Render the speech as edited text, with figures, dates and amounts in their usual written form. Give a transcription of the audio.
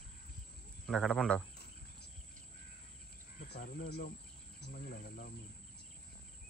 എന്താ കിടപ്പുണ്ടോ? പരലെല്ലാം ഉണ്ടെങ്കിലല്ല, എല്ലാം ഒന്നും.